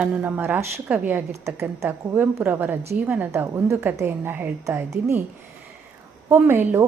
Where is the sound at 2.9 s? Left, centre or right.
Centre.